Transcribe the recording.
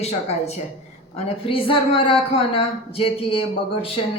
શકાય છે અને ફ્રીઝરમાં રાખવાના, જેથી એ બગડશે.